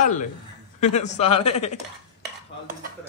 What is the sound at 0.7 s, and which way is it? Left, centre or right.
Speech, left.